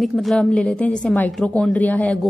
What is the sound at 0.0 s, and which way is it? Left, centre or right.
A woman's voice, centre.